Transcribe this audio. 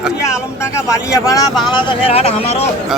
আলমডাঙ্গা বালিয়াপাড়া বাংলাদেশের হাট আমারও।